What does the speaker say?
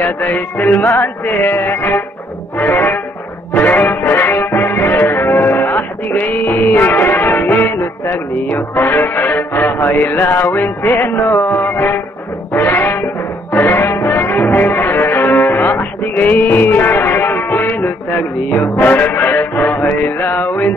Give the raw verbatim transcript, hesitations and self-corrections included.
Istilmaante axdigaynu taagniyo haylaawinteeno, axdigaynu taagniyo haylaawin.